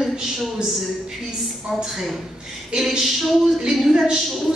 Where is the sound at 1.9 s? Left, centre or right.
Centre.